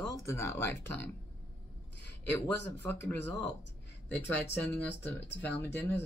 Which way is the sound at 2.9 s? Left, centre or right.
Centre.